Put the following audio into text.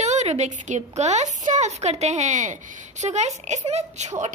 तो Rubik's cube को solve करते हैं। सो गाइस, इसमें छोटे